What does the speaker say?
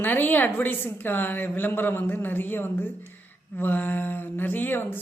நிறைய அட்வர்டைஸிங் விளம்பரம் வந்து நிறைய வந்து.